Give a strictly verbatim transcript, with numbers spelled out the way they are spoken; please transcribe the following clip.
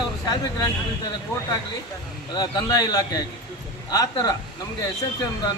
ಅವರು salary grant ಬೀಳ್ತಾರೆ, court ಆಗಲಿ, ಕಂದಾಯ ಇಲಾಖೆ ಆಗಲಿ. ಆ ಥರ ನಮಗೆ S F C.